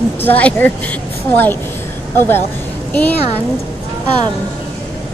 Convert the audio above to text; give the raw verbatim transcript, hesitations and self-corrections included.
Entire flight. Oh well. And um,